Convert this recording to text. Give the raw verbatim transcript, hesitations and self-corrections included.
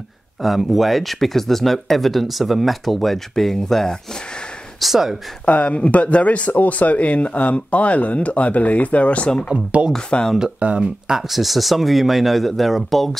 um, wedge, because there's no evidence of a metal wedge being there. So, um, but there is also in um, Ireland, I believe, there are some bog-found um, axes. So some of you may know that there are bogs.